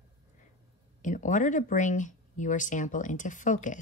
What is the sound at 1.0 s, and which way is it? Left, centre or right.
Speech, left.